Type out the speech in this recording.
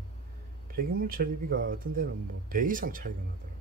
폐기물 처리비가 어떤 데는 뭐 배 이상 차이가 나더라고요.